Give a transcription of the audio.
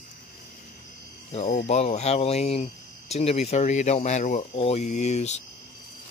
Got an old bottle of Havoline 10W30. It don't matter what oil you use.